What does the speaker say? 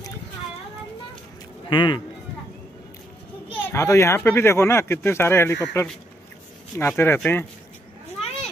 हाँ तो यहाँ पे भी देखो ना कितने सारे हेलीकॉप्टर आते रहते हैं।